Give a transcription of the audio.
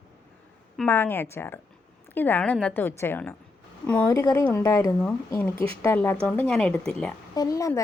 മാങ്ങ അച്ചാർ. ഇതാണ് ഇന്നത്തെ ഉച്ചയൂണ്. മോരുകറി ഉണ്ടായിരുന്നു, എനിക്കിഷ്ടമല്ലാത്തതുകൊണ്ട് ഞാൻ എടുത്തില്ല. എല്ലാം.